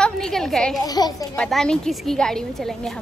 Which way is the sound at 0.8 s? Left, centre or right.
Centre.